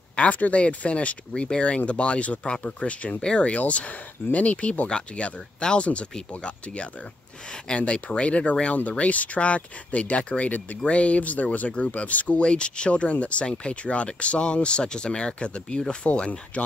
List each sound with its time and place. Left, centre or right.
0.1 s speech: left